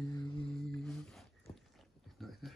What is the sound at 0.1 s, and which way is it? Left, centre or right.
Music, centre.